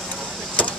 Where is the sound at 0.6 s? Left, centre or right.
Left.